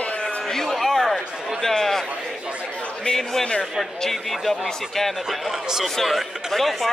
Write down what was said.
You are the main winner for GBWC Canada. So far. So far.